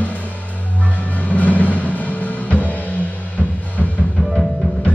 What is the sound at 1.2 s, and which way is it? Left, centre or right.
Vehicle, left.